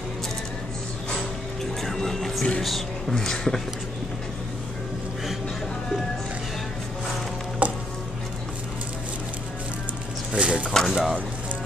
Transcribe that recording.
Do you care about my face? It's a pretty good corn dog.